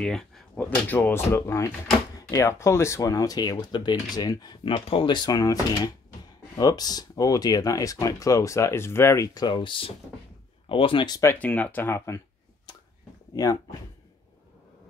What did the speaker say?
What the drawers look like. Yeah, I'll pull this one out here with the bins in, and I'll pull this one out here. Oops. Oh dear, that is quite close. That is very close. I wasn't expecting that to happen. Yeah.